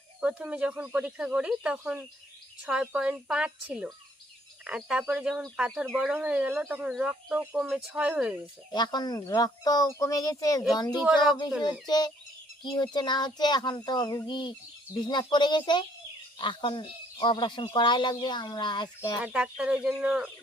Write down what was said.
প্রথমে যখন পরীক্ষা করি তখন 6.5 ছিল, আর তারপরে যখন পাথর বড় হয়ে গেল তখন রক্ত কমে 6 হয়ে গেছে। এখন রক্ত কমে গেছে, জন্ডিসও বেশি হচ্ছে, কি হচ্ছে না হচ্ছে। এখন তো রুগী বিছনাত পড়ে গেছে, এখন অপারেশন করাই লাগবে। আমরা আজকে আর ডাক্তার ওই জন্য।